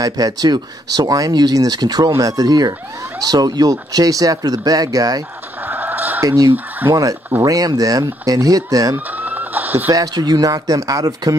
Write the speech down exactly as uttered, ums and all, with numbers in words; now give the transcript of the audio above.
iPad two, so I am using this control method here. So you'll chase after the bad guy, and you want to ram them and hit them. The faster you knock them out of commission,